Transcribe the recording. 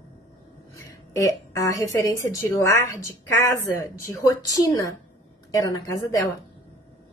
A referência de lar, de casa, de rotina, era na casa dela.